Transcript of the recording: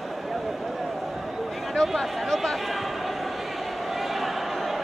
Venga, no pasa, no pasa.